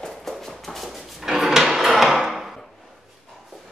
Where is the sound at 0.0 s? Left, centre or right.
Centre.